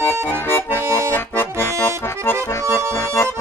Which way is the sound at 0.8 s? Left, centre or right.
Right.